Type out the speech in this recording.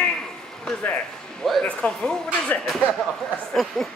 What is that? What? That's Kung Fu? What is that?